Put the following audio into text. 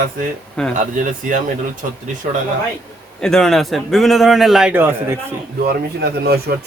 আছে। আর যেটা সিয়াম, এটা হলো 3600 টাকা। এ ধরনের আছে, বিভিন্ন ধরনের লাইটও আছে দেখছি। ডোয়ার মেশিন আছে 900।